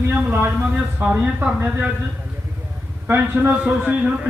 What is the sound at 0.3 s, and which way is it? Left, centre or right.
Speech, right.